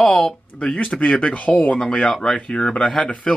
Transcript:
There used to be a big hole in the layout right here, but I had to fill